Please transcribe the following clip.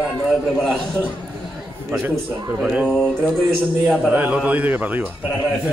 No he preparado discurso, pero creo que hoy es un día para El otro dice que para arriba. Para agradecer.